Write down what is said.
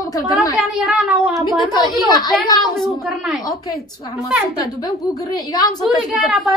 Kala garanayo. Walaalkay, ani yaraana waa Midda kale, iga aamus. Uu garanayo. Okay, waa mahadsantahay. Dubeen kuu garanay, iga aamus. Gurigaana.